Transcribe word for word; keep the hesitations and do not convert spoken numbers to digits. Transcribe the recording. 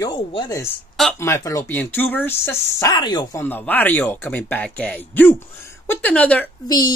Yo, what is up, my fallopian tubers? Cesario from the Barrio coming back at you with another V.